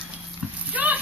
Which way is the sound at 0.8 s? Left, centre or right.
Right.